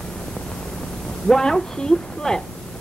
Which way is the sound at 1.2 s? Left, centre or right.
Centre.